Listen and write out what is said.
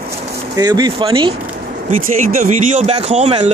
It'll be funny. We take the video back home and look.